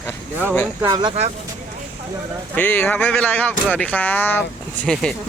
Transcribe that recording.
เดี๋ยวผมกลับแล้วครับ พี่ครับไม่เป็นไรครับ สวัสดีครับ